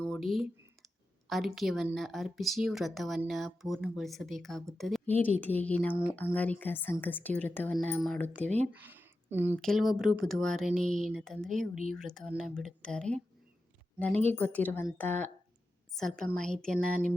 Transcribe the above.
ನೋಡಿ ಅರ್ಘ್ಯವನ್ನು ಅರ್ಪಿಸಿ ವ್ರತವನ್ನು ಪೂರ್ಣಗೊಳಿಸಬೇಕಾಗುತ್ತದೆ. ಈ ರೀತಿಯಾಗಿ ನಾವು ಅಂಗಾರಿಕ ಸಂಕಷ್ಟಿ ವ್ರತವನ್ನು ಮಾಡುತ್ತೇವೆ. ಕೆಲವೊಬ್ಬರು ಬುಧವಾರನೇ ಏನಂತಂದರೆ ಇಡೀ ವ್ರತವನ್ನು ಬಿಡುತ್ತಾರೆ. ನನಗೆ ಗೊತ್ತಿರುವಂಥ ಸ್ವಲ್ಪ ಮಾಹಿತಿಯನ್ನು ನಿಮ್ಮ.